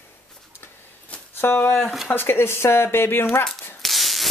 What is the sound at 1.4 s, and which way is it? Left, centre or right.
Speech, left.